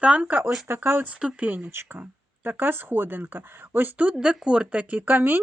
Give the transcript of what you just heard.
Танка ось така от ступенечка, така сходинка. Ось тут декор такий, камінь.